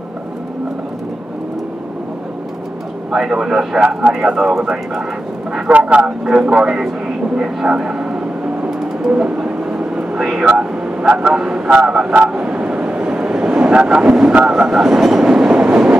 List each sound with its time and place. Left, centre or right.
3.1 s a man's voice: centre
4.6 s a man's voice: centre
5.7 s a man's voice: right
9.1 s vehicle: right
10.2 s a man's voice: centre
15.0 s train: centre